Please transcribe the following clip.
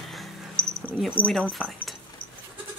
We don't fight.